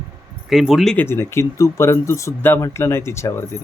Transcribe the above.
काही बोलली का तिनं? किंतु परंतु सुद्धा म्हटलं नाही तिच्यावर तिनं.